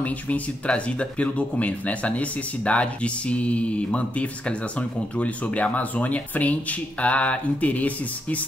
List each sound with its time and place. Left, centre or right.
0.7 s speech: left